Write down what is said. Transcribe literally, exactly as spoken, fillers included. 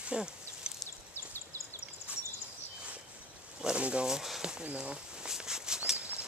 Yeah. Let him go. I know.